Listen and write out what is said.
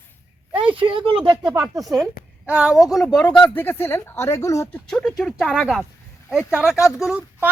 এই এগুলো দেখতে পারতেছেন, ওগুলো বড় গাছ দেখেছিলেন, আর এগুলো হচ্ছে ছোট ছোট চারা গাছ। এই চারা গাছগুলো।